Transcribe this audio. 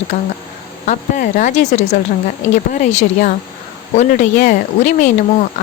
இருக்காங்க. அப்போ ராஜேஸ்வரி சொல்கிறாங்க, இங்கே பாரு ஐஸ்வர்யா, உன்னுடைய உரிமை என்னமோ.